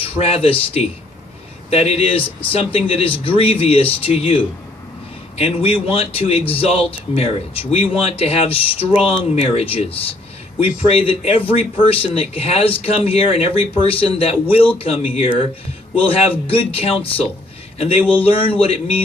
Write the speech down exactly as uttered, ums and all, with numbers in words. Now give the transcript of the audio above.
Travesty, that it is something that is grievous to you. And we want to exalt marriage. We want to have strong marriages. We pray that every person that has come here and every person that will come here will have good counsel, and they will learn what it means.